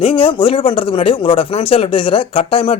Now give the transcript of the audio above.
நீங்கள் முதலீடு பண்ணுறதுக்கு முன்னாடி உங்களோட ஃபினான்ஷியல் அட்வைசரை கட்டாயமாக.